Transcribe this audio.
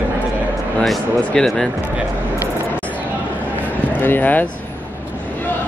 Today. Nice. So let's get it, man. Yeah. And he has.